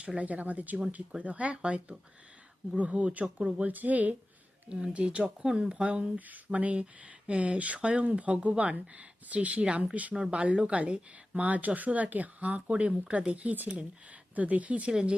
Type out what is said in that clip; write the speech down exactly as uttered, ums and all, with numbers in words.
Astrologer আমাদের জীবন ঠিক করে দেয়। হ্যাঁ, হয়তো গ্রহ চক্র বলছে যে যখন ভয়ং মানে স্বয়ং ভগবান শ্রী শ্রী রামকৃষ্ণর বাল্যকালে মা যশোদাকে হাঁ করে মুখটা দেখিয়েছিলেন, তো দেখিয়েছিলেন যে।